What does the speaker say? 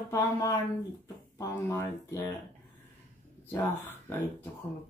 Pamani, tuqpamani caarkaituqluku.